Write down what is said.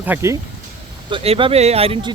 থাকি। তো এইভাবে আইডেন্টিটি।